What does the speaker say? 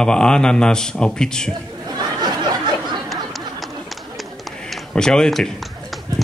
Hafa ananas á pítsu. Og sjáið þið til.